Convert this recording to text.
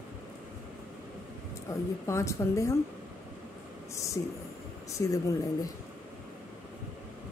और ये 5 फंदे हम सीधे बुन लेंगे।